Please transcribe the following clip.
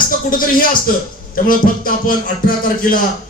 असतं, कुठेतरी हे असतं. त्यामुळे फक्त आपण 18 तारखेला.